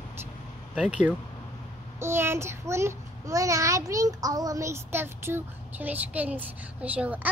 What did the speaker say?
Thank you. And when I bring all of my stuff to Michigan's show.